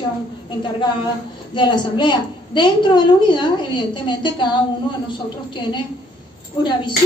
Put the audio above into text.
Encargada de la Asamblea. Dentro de la unidad, evidentemente, cada uno de nosotros tiene una visión.